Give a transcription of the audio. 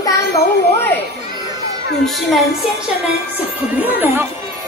誕舞會。女士們、先生們、小朋友們。